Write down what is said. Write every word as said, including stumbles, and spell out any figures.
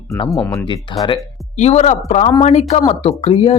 ನಮ್ಮ ಮುಂದಿದ್ದಾರೆ. ಇವರ ಪ್ರಾಮಾಣಿಕ ಮತ್ತು ಕ್ರಿಯಾ.